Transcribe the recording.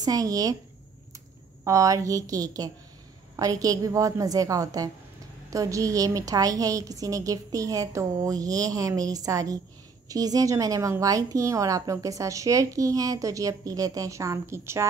हैं ये, और ये केक है, और ये केक भी बहुत मज़े का होता है। तो जी ये मिठाई है, ये किसी ने गिफ्ट दी है। तो ये हैं मेरी सारी चीज़ें जो मैंने मंगवाई थी और आप लोगों के साथ शेयर की हैं। तो जी अब पी लेते हैं शाम की चाय।